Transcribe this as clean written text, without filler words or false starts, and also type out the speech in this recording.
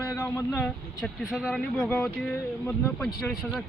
गावमधनं 36,000 आणि भोगावतीमधनं 45,000.